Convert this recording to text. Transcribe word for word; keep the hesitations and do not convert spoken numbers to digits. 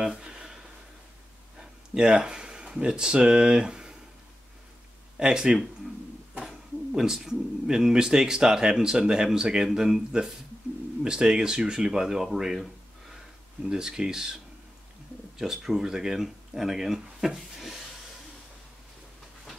Yeah, it's uh, actually when when mistakes start happens and they happens again, then the mistake is usually by the operator. In this case, just prove it again and again.